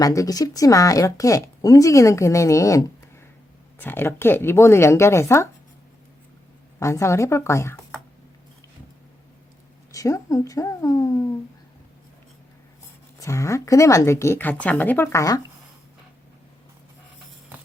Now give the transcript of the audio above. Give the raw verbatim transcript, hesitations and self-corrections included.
만들기 쉽지만 이렇게 움직이는 그네는 자, 이렇게 리본을 연결해서 완성을 해볼 거예요. 슝슝. 자, 그네 만들기 같이 한번 해볼까요?